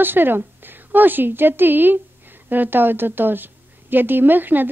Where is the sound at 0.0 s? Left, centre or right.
Right.